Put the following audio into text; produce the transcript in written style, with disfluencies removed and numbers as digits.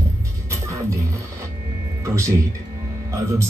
Pending. Proceed. I've